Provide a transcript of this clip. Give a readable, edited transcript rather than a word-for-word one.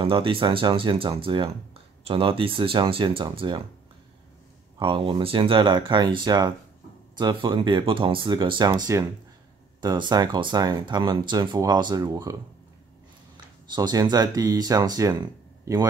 转到第三象限长这样，转到第四象限长这样。好，我们现在来看一下这分别不同四个象限的 sin、cos，它们正负号是如何。首先，在第一象限，因为